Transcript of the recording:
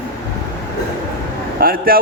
आणि त्या.